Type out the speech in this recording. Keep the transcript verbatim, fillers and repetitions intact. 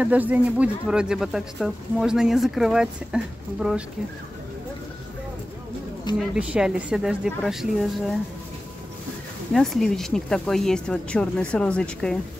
Дождя не будет вроде бы, так что можно не закрывать брошки. Не обещали, все дожди прошли уже. У меня сливочник такой есть, вот черный с розочкой.